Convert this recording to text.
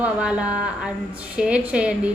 అవ్వాలా and share చేయండి.